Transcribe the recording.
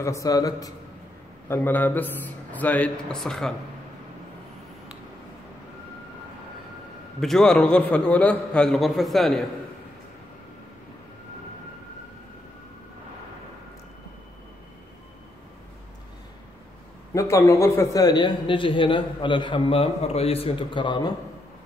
غسالة الملابس زايد السخان. بجوار الغرفة الأولى هذه الغرفة الثانية. نطلع من الغرفة الثانية نجي هنا على الحمام الرئيسي وأنتم بكرامة.